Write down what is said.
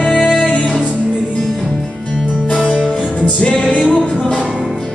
With me. A day will come.